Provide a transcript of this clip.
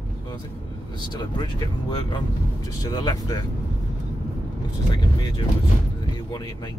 So I think there's still a bridge getting worked on just to the left there, which is like a major bridge, the A189.